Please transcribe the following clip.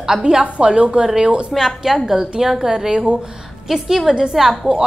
अभी आप फॉलो कर रहे हो, उसमें आप क्या गलतियां कर रहे हो, किसकी वजह से आपको।